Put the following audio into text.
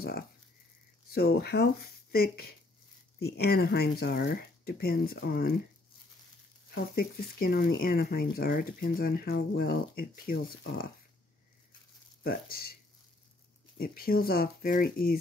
Off. So how thick the Anaheims are depends on how thick the skin on the Anaheims are, depends on how well it peels off. But it peels off very easily.